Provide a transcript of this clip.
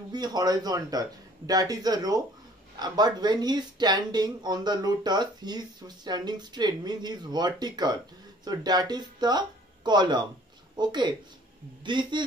Be horizontal. That is a row. But when he is standing on the lotus, he is standing straight, means he is vertical. So that is the column. Okay, this is.